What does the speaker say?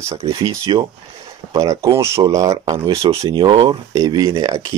Sacrificio para consolar a nuestro Señor, y viene aquí.